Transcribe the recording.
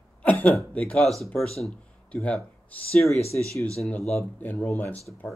They cause the person to have serious issues in the love and romance department.